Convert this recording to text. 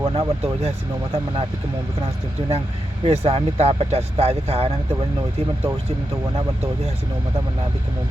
vaṇṇavanto yasassino, modamānā abhikkāmuṃ bhikkhūnaṃ samitiṃ vanaṃ. Vessāmittā pañcasatā yakkhā nānattavaṇṇino, iddhimanto jutimanto vaṇṇavanto yasassino, modamānā abhikkāmuṃ